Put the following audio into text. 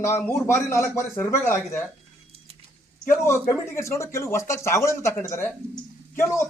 3 ಬಾರಿ 4 ಬಾರಿ ಸರ್ವೆಗಳಾಗಿದೆ. ಕೆಲವು ಕಮಿಟಿಗೆ ಇಟ್ಕೊಂಡು ಕೆಲವು ಹೊಸದಾಗಿ ಸಾಗುವಳಿಯನ್ನು ತಗೊಂಡಿದ್ದಾರೆ. ಕೆಲವು.